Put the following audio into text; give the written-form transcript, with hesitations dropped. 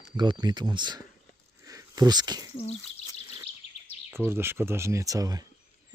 Gott mit uns. Pruski. Kurde, szkoda, że nie cały.